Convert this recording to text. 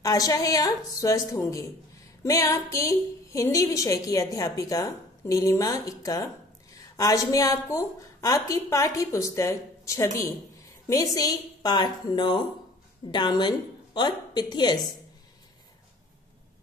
आशा है आप स्वस्थ होंगे। मैं आपकी हिंदी विषय की अध्यापिका नीलिमा इक्का। आज मैं आपको आपकी पाठ्य पुस्तक छवि में से पाठ 9 डामन और पिथियस।